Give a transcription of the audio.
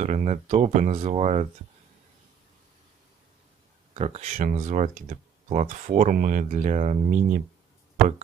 Неттопы называют, как еще называют, какие-то платформы для мини-ПК.